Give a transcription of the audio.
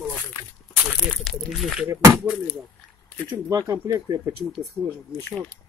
Об этом. Вот здесь вот под резинкой рыбнабор лежал. Причем два комплекта я почему-то сложил в мешок.